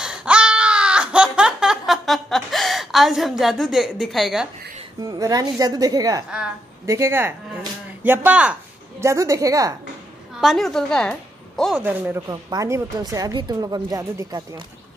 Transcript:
आज हम जादू दिखाएगा। रानी जादू देखेगा? देखेगा? यप्पा जादू देखेगा? पानी बोतल का है? ओ उधर में रुको, पानी बोतल से अभी तुम लोग को हम जादू दिखाती हूँ।